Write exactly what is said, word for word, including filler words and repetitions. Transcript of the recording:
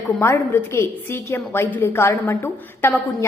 కుమారుడి మృతికి సీకేఎం వైద్యులే కారణమంటూ తమకు.